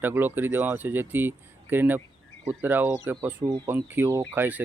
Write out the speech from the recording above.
ઢગલો કરી દેવામાં આવે છે, જેથી કરીને કૂતરાઓ કે પશુ પંખીઓ ખાઈ શકે.